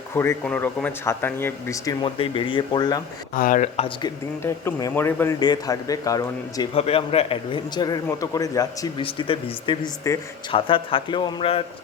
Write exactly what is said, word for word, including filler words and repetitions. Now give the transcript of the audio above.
করে কোনো রকমের ছাতা নিয়ে বৃষ্টির মধ্যেই বেরিয়ে পড়লাম। আর আজকের দিনটা একটু মেমোরেবল ডে থাকবে, কারণ যেভাবে আমরা অ্যাডভেঞ্চারের মতো করে যাচ্ছি বৃষ্টিতে ভিজতে ভিজতে, ছাতা থাকলেও আমরা।